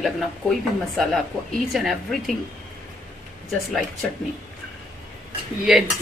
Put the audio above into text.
लगना कोई भी मसाला आपको, each and everything just like chutney. ये।